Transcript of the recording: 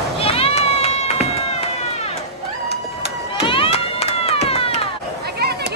Yeah! Yeah!